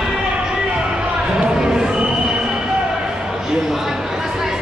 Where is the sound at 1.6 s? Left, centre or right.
Centre.